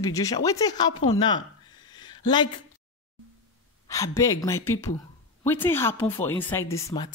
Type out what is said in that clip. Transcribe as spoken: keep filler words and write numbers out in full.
B Joshua, wetin happen now? Like, abeg, my people, wetin happen for inside this matter?